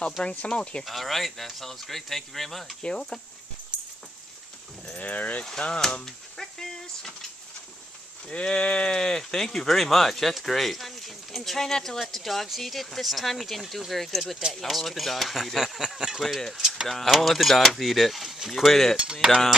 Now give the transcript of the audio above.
I'll bring some out here. All right, that sounds great. Thank you very much. You're welcome. There it comes. Breakfast. Yay! Thank you very much. That's great. And try not to let the dogs eat it. This time you didn't do very good with that yesterday. I won't let the dogs eat it. Quit it. Down. I won't let the dogs eat it. Quit it. Down.